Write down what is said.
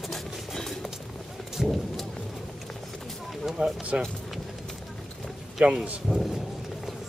What about guns?